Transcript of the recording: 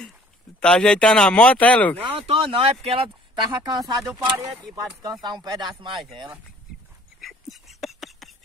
Tá ajeitando a moto, é, Lucas? Não, tô não, é porque ela tava cansada, eu parei aqui pra descansar um pedaço mais ela.